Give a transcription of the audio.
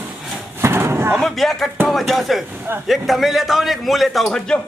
અમે બે કટકા વધ્યા છે, એક તમે લેતા હો ને એક હું લેતા હોઉં. હટજો.